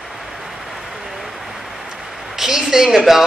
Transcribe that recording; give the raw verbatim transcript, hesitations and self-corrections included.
Key thing about